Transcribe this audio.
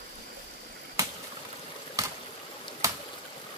(no speech)